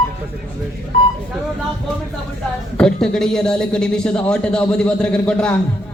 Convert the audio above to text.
ಕಟ್ಟ ಕಡೆಯ 4 ನಿಮಿಷದ ಆಟದ ಅವಧಿ ಮಾತ್ರ ಕರ್ಕೊಂಡ್ರ.